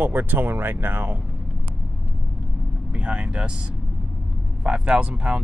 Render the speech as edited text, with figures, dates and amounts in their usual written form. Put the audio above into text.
What we're towing right now behind us, 5,000 pound.